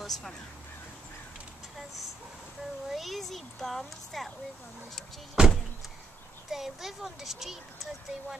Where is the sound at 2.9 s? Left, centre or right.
Centre.